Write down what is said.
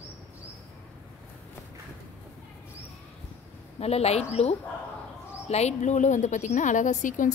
நல்ல light blue. Light ப்ளூவில் வந்து பார்த்திங்கன்னா அழகாக சீக்வன்ஸ்.